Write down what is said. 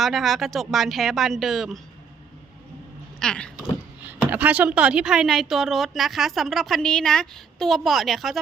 นะคะ กระจกบานแท้บานเดิม อ่ะ เดี๋ยวพาชมต่อที่ภายในตัวรถนะคะสำหรับคันนี้นะ ตัวเบาะเนี่ยเขาจะ